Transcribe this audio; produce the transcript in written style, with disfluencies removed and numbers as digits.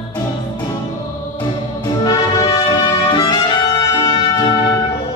(no speech)